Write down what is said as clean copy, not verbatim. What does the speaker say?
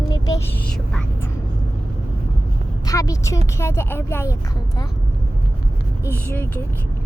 25 Şubat. Tabii Türkiye'de evler yıkıldı. Üzüldük.